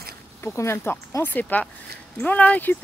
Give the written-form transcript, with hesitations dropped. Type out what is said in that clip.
Pour combien de temps, on sait pas. Mais on la récupère.